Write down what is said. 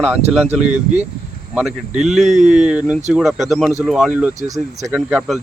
అంచెలంచెలుగా ఎదిగి మనకి ఢిల్లీ నుంచి కూడా పెద్ద మనుషులు వాళ్ళు వచ్చేసి సెకండ్ క్యాపిటల్.